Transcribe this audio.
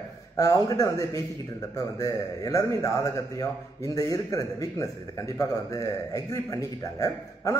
அவங்ககிட்ட வந்து பேசிக்கிட்டு இருந்தப்ப வந்து எல்லாருமே இந்த ஆதகத்தையும் இந்த இருக்கிற இந்த வீக்னஸ் இது கண்டிப்பாக வந்து அக்ரி பண்ணிக்கிட்டாங்க. ஆனால்